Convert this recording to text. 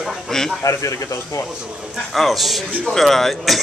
How did it feel to get those points? Oh, felt all right.